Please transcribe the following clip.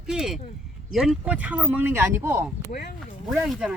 연꽃 향으로 먹는 게 아니고 모양으로. 모양이잖아.